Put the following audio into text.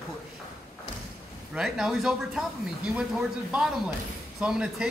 Push. Right? Now he's over top of me. He went towards his bottom leg. So I'm going to take